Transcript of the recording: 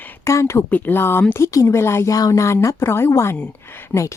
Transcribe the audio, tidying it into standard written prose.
การถูกปิดล้อมที่กินเวลายาวนานนับร้อยวัน ใน